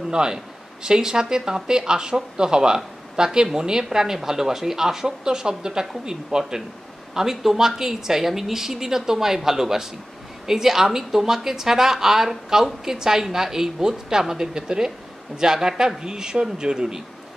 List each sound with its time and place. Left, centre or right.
0.1 s a man's voice: right